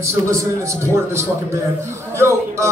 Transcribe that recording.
Still listening and supporting this fucking band. Yo,